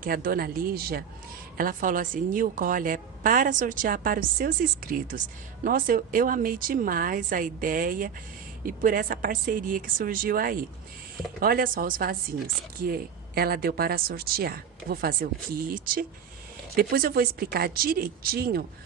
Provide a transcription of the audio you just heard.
Que é a dona Lígia, ela falou assim: Nilka, olha, é para sortear para os seus inscritos. Nossa, eu amei demais a ideia e por essa parceria que surgiu aí. Olha só os vasinhos que ela deu para sortear. Vou fazer o kit. Depois eu vou explicar direitinho.